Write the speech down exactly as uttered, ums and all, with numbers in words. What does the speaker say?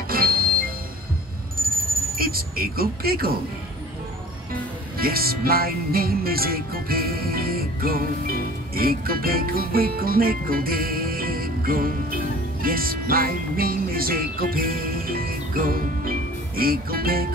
It's Iggle Piggle. Yes, my name is Iggle Piggle. Iggle Piggle, wiggle, niggle, diggle. Yes, my name is Iggle Piggle. Iggle Piggle.